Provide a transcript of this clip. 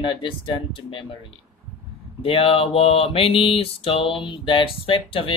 A distant memory. There were many storms that swept away.